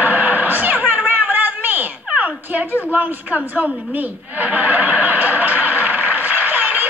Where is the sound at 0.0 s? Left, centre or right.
Right.